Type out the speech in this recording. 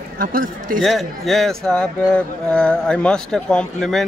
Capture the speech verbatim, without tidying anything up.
आपका test Yeah, yes, I have. Uh, uh, I must compliment.